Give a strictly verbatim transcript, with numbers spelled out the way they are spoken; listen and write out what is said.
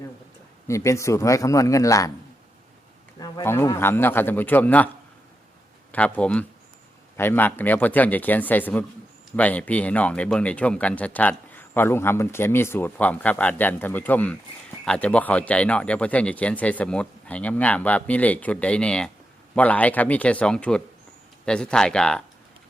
นี่เป็นสูตรหวยคำนวณเงินล้าน ของลุงหำเนาะครับท่านผู้ชมเนาะ ครับผม ไผมักเดี๋ยวพอเที่ยงจะเขียนใส่สมุดไว้ให้พี่ให้น้องได้เบิ่งได้ชมกันชัดๆว่าลุงหำมันเขียนมีสูตรพร้อมครับอาจยันท่านผู้ชม อาจจะบ่เข้าใจเนาะเดี๋ยวพอเที่ยงจะเขียนใส่สมุดให้งามๆว่ามีเลขชุดใดแน่บ่หลายครับมีแค่สองชุด แต่สุดท้ายก็